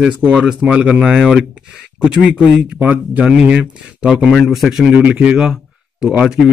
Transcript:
इसको और इस्तेमाल करना है और कुछ भी कोई बात जाननी है तो आप कमेंट सेक्शन में जरूर लिखिएगा। तो आज की।